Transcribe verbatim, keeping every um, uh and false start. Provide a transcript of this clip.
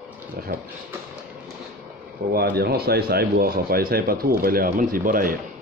นะครับ เพราะว่าเดี๋ยวเราใส่สายบัวเข้าไปใส่ปลาทูไปแล้วมันสิบ่ได้